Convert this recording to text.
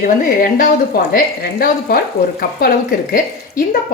இது வந்து ரெண்டாவது பால். ரெண்டாவது பால் ஒரு கப் அளவுக்கு இருக்குது. இந்த